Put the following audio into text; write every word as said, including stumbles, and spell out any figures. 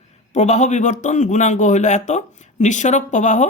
প্রবাহ বিবর্তন গুণাঙ্ক হইল এত, নিঃসরক প্রবাহ।